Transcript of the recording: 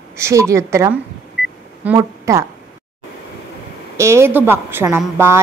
ശരിയുത്തരം മുട്ട. ഏതു ഭക്ഷണം?